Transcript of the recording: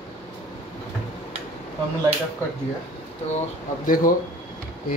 हमने light of कर दिया। तो अब देखो।